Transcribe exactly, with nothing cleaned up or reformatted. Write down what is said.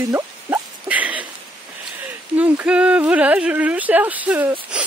Non, non. Donc euh, voilà, je, je cherche euh,